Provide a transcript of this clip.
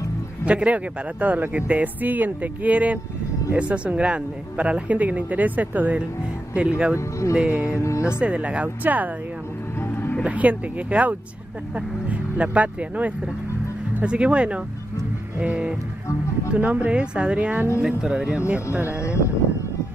Yo creo que para todos los que te siguen, te quieren, eso es un grande. Para la gente que le interesa esto no sé, de la gauchada, digamos, de la gente que es gaucha, la patria nuestra. Así que bueno, tu nombre es Adrián. Néstor Adrián. Néstor Adrián Fernández.